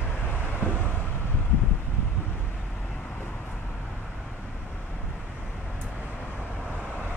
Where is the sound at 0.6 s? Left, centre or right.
Left.